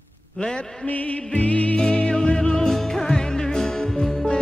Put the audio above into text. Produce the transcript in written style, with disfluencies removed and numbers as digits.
Let me be a little kinder.